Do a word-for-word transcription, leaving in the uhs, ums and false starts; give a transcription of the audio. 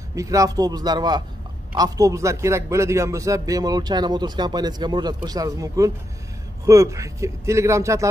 Mikroavtobuslar va avtobuslar kerak bo'ladigan bo'lsa, bemalol China Motors kompaniyasiga murojaat qilishlaringiz mumkin. Xo'p, Telegram chatlar.